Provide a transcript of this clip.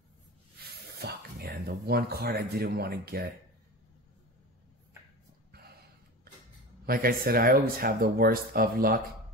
Fuck, man. The one card I didn't want to get. Like I said, I always have the worst of luck.